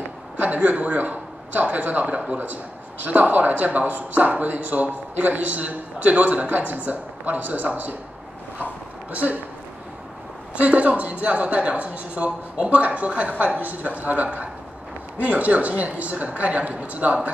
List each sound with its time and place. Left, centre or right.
0.4 s a man's voice: right
9.1 s a man's voice: right
10.5 s a man's voice: right